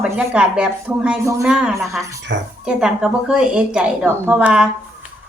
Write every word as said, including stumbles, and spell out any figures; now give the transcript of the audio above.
บรรยากาศแบบทุ่งไร่ทุ่งนานะคะ ครับ เจ๊ตังก็บ่เคยเอะใจดอกเพราะว่า